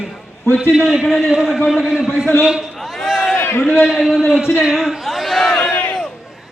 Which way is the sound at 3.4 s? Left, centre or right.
Left.